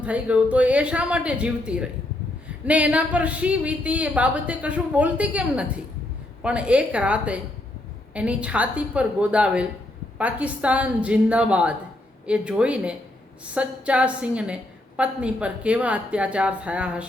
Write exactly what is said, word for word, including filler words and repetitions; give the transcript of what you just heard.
થઈ ગયું તો એ શા માટે જીવતી રહી ને એના પર શી વીતી એ બાબતે કશું બોલતી કેમ નથી? પણ એક રાતે એની છાતી પર ગોદાવેલ પાકિસ્તાન જિંદાબાદ એ જોઈને સચ્ચા સિંહને પત્ની પર કેવા અત્યાચાર થયા હશે.